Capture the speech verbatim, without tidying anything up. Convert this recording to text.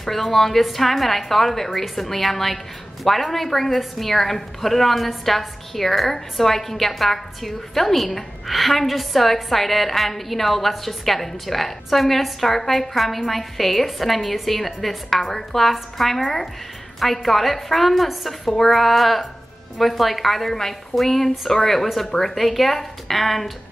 For the longest time, and I thought of it recently. I'm like, why don't I bring this mirror and put it on this desk here so I can get back to filming? I'm just so excited, and you know, let's just get into it. So I'm gonna start by priming my face, and I'm using this Hourglass primer. I got it from Sephora with like either my points or it was a birthday gift, and